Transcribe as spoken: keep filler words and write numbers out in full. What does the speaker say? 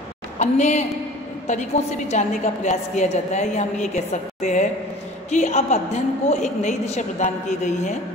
अन्य तरीकों से भी जानने का प्रयास किया जाता है। या हम ये कह सकते हैं कि अब अध्ययन को एक नई दिशा प्रदान की गई है।